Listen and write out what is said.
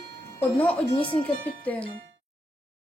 Одно однісіньке під тином.